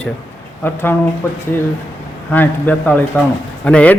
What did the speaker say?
છે? 98 25 60 42 93. અને.